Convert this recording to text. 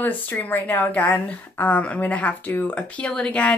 The stream right now again. I'm gonna have to appeal it again.